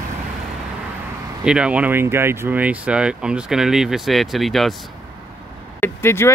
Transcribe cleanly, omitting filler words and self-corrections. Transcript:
He don't want to engage with me, so I'm just going to leave this here till he does. Did you